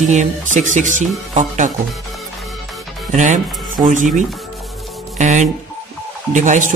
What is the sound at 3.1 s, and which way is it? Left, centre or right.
Speech, right.